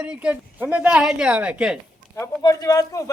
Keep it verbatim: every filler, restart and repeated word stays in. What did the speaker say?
કે અમે દા હેડ્યા હવે કે. આ પોપટજી વાત કહું.